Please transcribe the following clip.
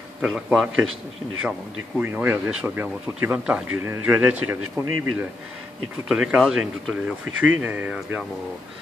Per la quale, diciamo, di cui noi adesso abbiamo tutti i vantaggi. L'energia elettrica è disponibile in tutte le case, in tutte le officine, abbiamo